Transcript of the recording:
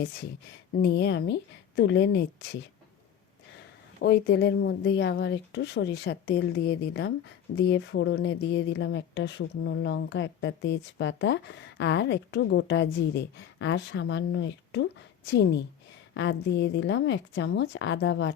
নিয়ে আমি তুলে নিচ্ছি। ওই তেলের মধ্যেই আবার একটু সরিষার তেল দিয়ে দিলাম। দিয়ে ফোড়নে দিয়ে দিলাম একটা শুকনো লঙ্কা, একটা তেজপাতা আর একটু গোটা জিরে আর সামান্য একটু চিনি, আর দিয়ে দিলাম 1 চামচ আদা বাটা।